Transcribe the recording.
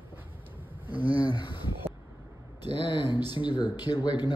And then, dang, just think of your kid waking up.